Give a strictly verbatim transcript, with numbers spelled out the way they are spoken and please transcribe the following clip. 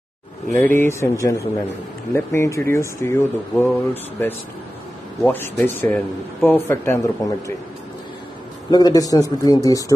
Ladies and gentlemen, let me introduce to you the world's best wash basin. Perfect anthropometry. Look at the distance between these two.